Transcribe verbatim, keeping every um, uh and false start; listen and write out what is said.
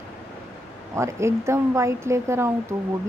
और एकदम वाइट लेकर आऊँ तो वो भी।